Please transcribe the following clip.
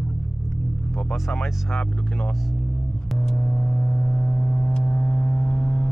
Pode passar mais rápido que nós.